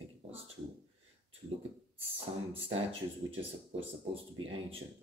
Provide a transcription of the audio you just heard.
Think it was to look at some statues which were supposed to be ancient.